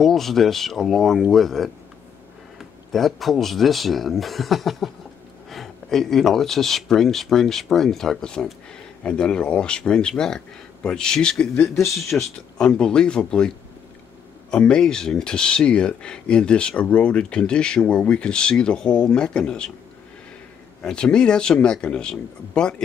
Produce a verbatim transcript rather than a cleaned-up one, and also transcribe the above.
Pulls this along with it. That pulls this in. You know, it's a spring, spring, spring type of thing. And then it all springs back. But she's, this is just unbelievably amazing to see it in this eroded condition where we can see the whole mechanism. And to me, that's a mechanism. But